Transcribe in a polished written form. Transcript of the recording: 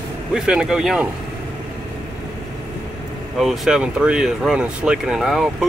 We finna go yonder. 073 is running slicker than all poo.